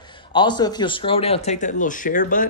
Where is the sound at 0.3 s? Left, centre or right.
Centre.